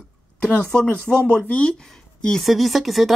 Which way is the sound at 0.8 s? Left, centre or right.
Left.